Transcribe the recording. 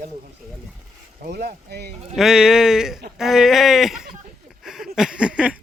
એ એ એ એ.